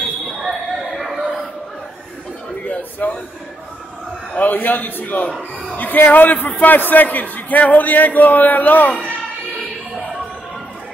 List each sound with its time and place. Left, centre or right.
0.4 s basketball bounce: centre
2.6 s a sound: left
4.4 s a man's voice: left